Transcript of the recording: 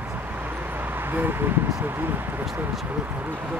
Değer verdiğim, sevdiğim arkadaşlar inşallah tabii bu da.